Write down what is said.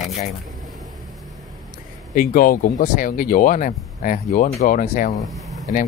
Cây mà. Inco cũng có sale cái dũa anh em. Dũa Inco đang sale. Anh em.